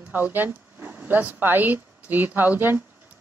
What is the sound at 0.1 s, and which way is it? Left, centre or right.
Speech, right.